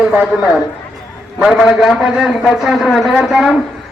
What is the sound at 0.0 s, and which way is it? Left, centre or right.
A man's voice, centre.